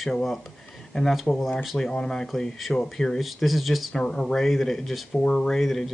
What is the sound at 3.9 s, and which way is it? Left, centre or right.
Speech, centre.